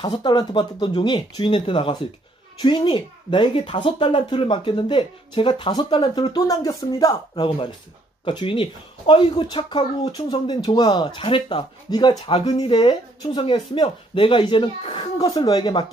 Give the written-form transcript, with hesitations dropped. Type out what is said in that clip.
5달란트 받았던 종이 주인한테 나가서 이렇게, 주인님, 나에게 5달란트를 맡겼는데 제가 5달란트를 또 남겼습니다. 라고 말했어요. 그러니까 주인이, 아이고 착하고 충성된 종아, 잘했다. 네가 작은 일에 충성했으면 내가 이제는 큰 것을 너에게 맡기.